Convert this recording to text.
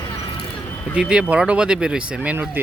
এদিক দিয়ে ভরাডোবা দিয়ে বের হইছে, মেন রোড দিয়ে।